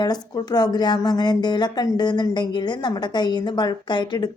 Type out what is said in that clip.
School programme അങ്ങനെ എന്തെങ്കിലുമൊക്കെ ഉണ്ടെന്നുണ്ടെങ്കിൽ നമ്മുടെ കയ്യിൽ നിന്ന് ബൾക്കായിട്ട്.